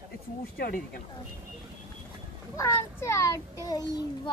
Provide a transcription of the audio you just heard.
സൂക്ഷിച്ചവിടെ ഇരിക്കണം. കുറച്ചായിട്ട്.